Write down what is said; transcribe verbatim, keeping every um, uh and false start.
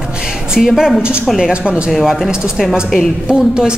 Si bien para muchos colegas cuando se debaten estos temas el punto es